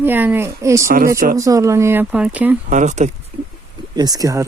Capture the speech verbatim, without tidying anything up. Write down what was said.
Yani eşim de Harık da- çok zorlanıyor yaparken. Harık da eski harık.